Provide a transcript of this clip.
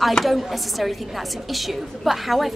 I don't necessarily think that's an issue, but however,